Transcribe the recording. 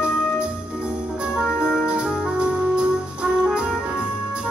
(no speech)